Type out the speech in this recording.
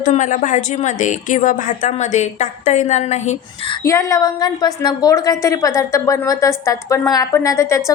तुम्हाला भाजीमध्ये किंवा भातामध्ये टाकता येणार नाही. या लवंगांपासून गोड काहीतरी पदार्थ बनवत असतात, पण मग आपण आता त्याचा.